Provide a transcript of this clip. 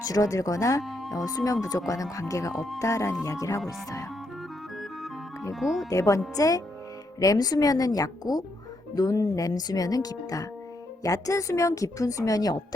줄어들거나 수면 부족과는 관계가 없다라는 이야기를 하고 있어요. 그리고 네 번째, 렘 수면은 얕고 논렘 수면은 깊다. 얕은 수면, 깊은 수면이 없다.